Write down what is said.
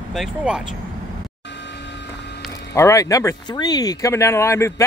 Thanks for watching. All right, number 3 coming down the line, move back.